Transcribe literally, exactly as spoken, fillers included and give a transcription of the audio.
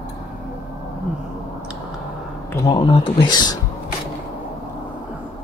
Pamao na to guys.